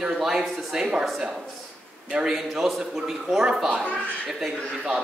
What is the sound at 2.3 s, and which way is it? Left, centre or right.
A man's voice, centre.